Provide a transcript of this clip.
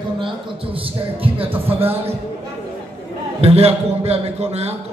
Mikono yako tu, usikae kimya tafadhali. Endelea kuombea mikono yako.